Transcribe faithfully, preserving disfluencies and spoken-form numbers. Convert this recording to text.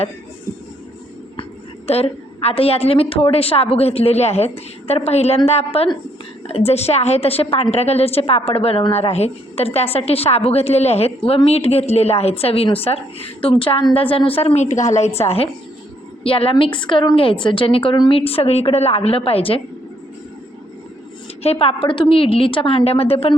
तर आता यातले मी थोडे शाबू घेतलेले आहेत. तर पहिल्यांदा आपण जसे आहे तसे पांढऱ्या कलरचे पापड बनवणार आहे. तर त्यासाठी शाबू घेतलेले आहेत व मीठ घेतलेलं आहे चवीनुसार. तुमच्या अंदाजानुसार मीठ घालायचं आहे. याला मिक्स करून घ्यायचं, जेणेकरून मीठ सगळीकडे लागलं पाहिजे. हे पापड तुम्ही इडलीच्या भांड्यामध्ये पण.